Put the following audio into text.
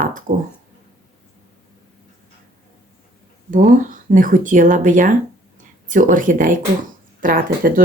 Бо не хотіла би я цю орхідейку втратити.